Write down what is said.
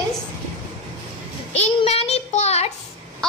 In many parts.